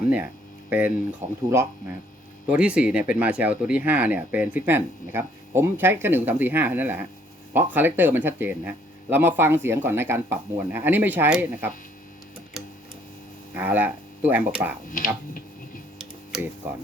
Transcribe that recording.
เนี่ยเป็นของ Two Rock นะครับตัวที่4เนี่ยเป็น Marshall ตัวที่5เนี่ยเป็น Fishman นะครับผมใช้แค่1 3 4 5เท่านั้นแหละฮะเพราะ character มันชัดเจนนะเรามาฟังเสียงก่อนในการปรับมวลนะฮะอันนี้ไม่ใช้นะครับ เอาละตู้แอมป์เปล่าๆนะครับ ปิดก่อน